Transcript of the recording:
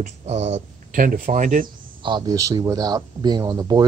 Tend to find it, obviously without being on the boil.